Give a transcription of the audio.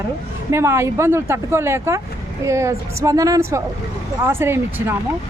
మేము ఆ ఇబ్బందులు తట్టుకోలేక స్పందనను ఆశ్రయం ఇచ్చినాము.